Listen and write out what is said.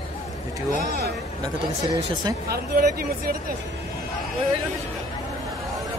এটিও ঢাকা থেকে ছেড়ে এসেছে।